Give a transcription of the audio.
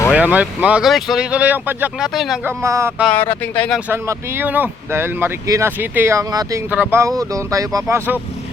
Ayan mga gawiks, tuloy-tuloy ang padyak natin hanggang makarating tayo ng San Mateo, no? Dahil Marikina City ang ating trabaho, doon tayo papasok.